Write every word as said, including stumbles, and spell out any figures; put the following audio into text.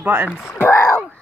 Buttons.